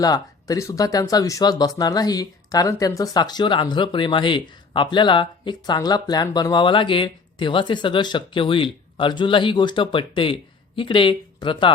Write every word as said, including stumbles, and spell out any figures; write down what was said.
तरीसुद्धा त्यांचा विश्वास बसणार नाही, कारण त्यांचं साक्षीवर आंधळं प्रेम आहे. आपल्याला एक चांगला प्लॅन बनवावा लागेल, तेव्हाच हे सगळं शक्य होईल. अर्जुनला ही गोष्ट पटते. इकडे प्रताप.